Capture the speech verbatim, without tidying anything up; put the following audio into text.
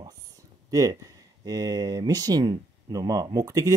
ます。で、えー、ミシンのまあ目的。